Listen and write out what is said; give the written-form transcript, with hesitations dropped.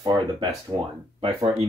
Far the best one. By far, you